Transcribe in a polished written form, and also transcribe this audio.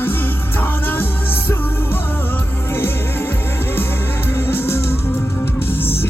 떠날 수 없게.